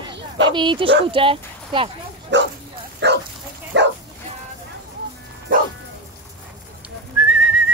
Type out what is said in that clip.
Baby, het is goed, hè? Klaar.